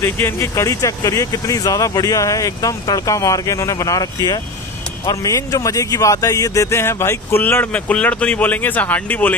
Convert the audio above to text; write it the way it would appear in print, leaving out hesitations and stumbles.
देखिए इनकी कढ़ी चेक करिए कितनी ज़्यादा बढ़िया है, एकदम तड़का मार के इन्होंने बना रखी है। और मेन जो मजे की बात है, ये देते हैं भाई कुल्हड़ में, कुल्हड़ तो नहीं बोलेंगे इसे, हांडी बोलेंगे।